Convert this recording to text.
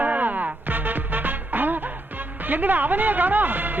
எங்கடா அவனே காணோம்?